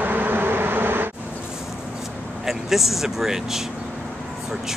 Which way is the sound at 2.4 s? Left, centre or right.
Centre.